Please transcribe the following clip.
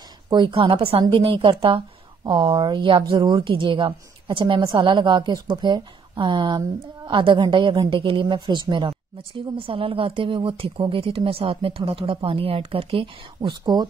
कोई खाना पसंद भी नहीं करता, और ये आप ज़रूर कीजिएगा। अच्छा, मैं मसाला लगा के उसको फिर आधा घंटा या घंटे के लिए मैं फ्रिज में रख। मछली को मसाला लगाते हुए वो थिक हो गई थी, तो मैं साथ में थोड़ा थोड़ा पानी ऐड करके उसको।